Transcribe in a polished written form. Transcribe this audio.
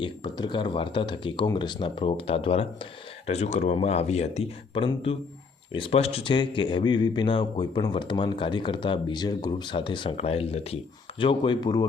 એક પત્રકાર વાર્તા થકી કોંગ્રેસના પ્રવક્તા દ્વારા રજૂ કરવામાં આવી હતી, પરંતુ એ સ્પષ્ટ છે કે એબીવીપીના કોઈપણ વર્તમાન કાર્યકર્તા બીઝેડ ગ્રુપ સાથે સંકળાયેલ નથી. જો કોઈ પૂર્વ